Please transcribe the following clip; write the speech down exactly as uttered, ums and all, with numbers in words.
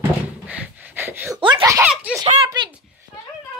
What the heck just happened? I don't know.